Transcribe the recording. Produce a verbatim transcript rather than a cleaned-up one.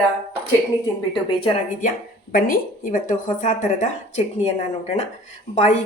ಚಟ್ನಿ ತಿಂದ್ಬಿಟ್ಟು ಬೇಜಾರಾಗಿದೆಯಾ? ಬನ್ನಿ, ಇವತ್ತು ಹೊಸ ಥರದ ಚಟ್ನಿಯನ್ನು ನೋಡೋಣ. ಬಾಯಿ.